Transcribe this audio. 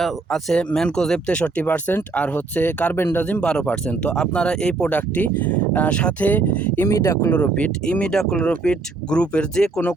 আছে ম্যানকোজেব 63% আর হচ্ছে কার্বেন্ডাজিম 12%। তো আপনারা এই প্রোডাক্টটি সাথে ইমিডাক্লোরোপিড গ্রুপের যে কোনো